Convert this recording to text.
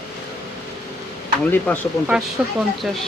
Only 550। 550।